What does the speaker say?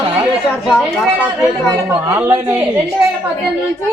2018 నుంచి.